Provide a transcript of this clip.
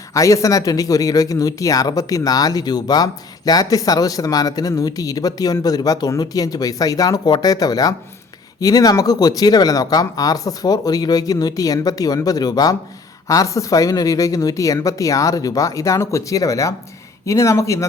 ISNR 20-ക്ക് ഒരു കിലോയ്ക്ക് 164 രൂപ. ലാറ്റക്സ് 60 ശതമാനത്തിന് 129 രൂപ 95 പൈസ. ഇതാണ് കോട്ടയത്തെ വില. ഇനി നമുക്ക് കൊച്ചിയിലെ വില നോക്കാം. RSS 4 ഒരു കിലോയ്ക്ക് 189 രൂപ. RSS 5-ന് ഒരു കിലോയ്ക്ക് 186 രൂപ. ഇതാണ് കൊച്ചിയിലെ വില. ഇനി നമുക്ക് ഇന്നത്തെ